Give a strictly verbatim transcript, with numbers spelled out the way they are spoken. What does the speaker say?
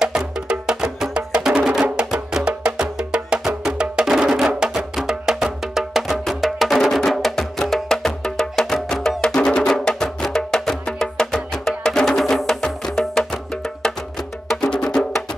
(no speech)